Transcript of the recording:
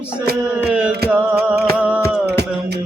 ഗാനം.